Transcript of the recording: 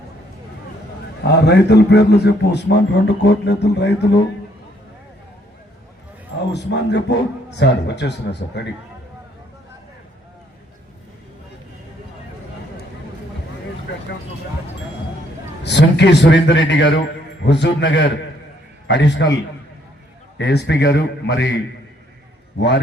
ఆ రైతుల పేర్లు చెప్పు ఉస్మాన్. 2 కోట్ల ఎద్దులు రైతులు. ఆ ఉస్మాన్ చెప్పు. సార్ వచ్చేస్తున్నా సార్, రెడీ. సుంకి సురేందర్ రెడ్డి గారు, హుజూర్ నగర్ అడిషనల్ ఏఎస్పీ గారు, మరి వారి.